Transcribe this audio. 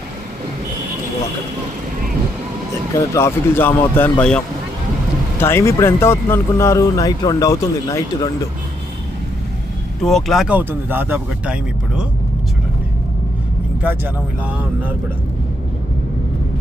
అక్కడ ఎక్కడ ట్రాఫిక్లు జామ్ అవుతాయని భయం. టైం ఇప్పుడు ఎంత అవుతుంది అనుకున్నారు? నైట్ 2 అవుతుంది. నైట్ 2, 2 o'clock అవుతుంది దాదాపుగా టైం ఇప్పుడు. చూడండి, ఇంకా జనం ఇలా ఉన్నారు కూడా.